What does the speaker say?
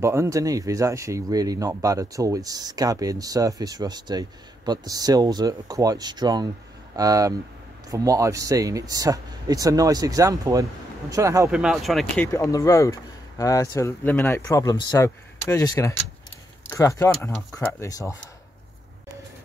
But underneath is actually really not bad at all. It's scabby and surface rusty, but the sills are quite strong. From what I've seen, it's a nice example, and I'm trying to help him out, trying to keep it on the road to eliminate problems. So we're just going to crack on, and I'll crack this off.